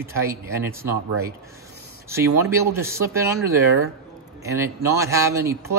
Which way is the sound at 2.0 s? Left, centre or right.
Centre.